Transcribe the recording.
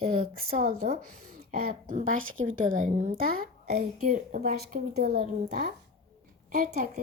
kısa oldu. Başka videolarımda evet arkadaşlar.